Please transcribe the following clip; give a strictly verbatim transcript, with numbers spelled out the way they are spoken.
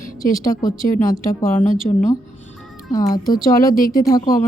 চেষ্টা করছে নথটা পরানোর জন্য। তো চলো দেখতে থাকো।